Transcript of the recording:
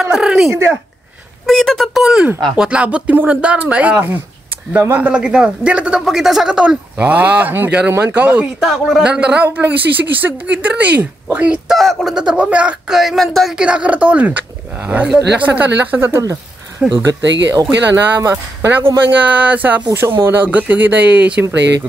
Ni. Hindi ah. Makita ta, tol. Wa't labot timo kananda ran ay. Daman talaga kita. Di lang ta pakita sa akun, tol. Dya ruman kaw. Makita ko lang ra. Dara-dara pa lang isig-isig pa gid ran eh. Makita ko lang darwa, may akay man da kinakar, tol. Relax lang ta, relax lang ta, tol. Ugut ay, okay lang na. Man-an ko man nga sa puso mo na ugut ka gid ay, siyempre.